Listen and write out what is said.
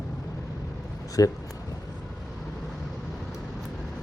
เช็ค